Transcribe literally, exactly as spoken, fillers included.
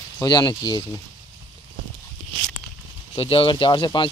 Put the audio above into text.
हो जाना चाहिए इसमें। तो जब अगर चार से पाँच।